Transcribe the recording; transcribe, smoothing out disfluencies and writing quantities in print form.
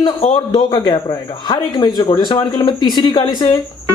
और 2 का गैप रहेगा हर एक मेजर कॉर्ड। जैसे मान के मैं तीसरी काली से